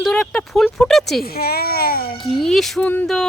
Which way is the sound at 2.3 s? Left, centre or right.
Centre.